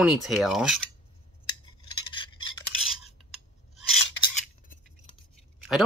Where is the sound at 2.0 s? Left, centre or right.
Centre.